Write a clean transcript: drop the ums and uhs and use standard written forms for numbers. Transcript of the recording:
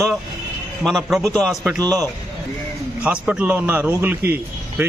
మన ప్రభుత్వ హాస్పిటల్లో ఉన్న రోగులకి.